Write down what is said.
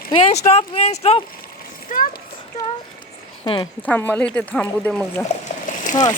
Viaan, stop. Viaan, stop. Stop, stop. थांब, मला इथे थांबू दे मग जा. हां.